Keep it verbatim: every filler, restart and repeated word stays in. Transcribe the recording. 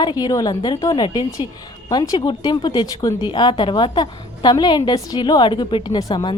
హీరోలందరితో నటించి మంచి గుర్తింపు తెచ్చుకుంది. ఆ తర్వాత తమిళ ఇండస్ట్రీలో అడుగుపెట్టిన సమంత.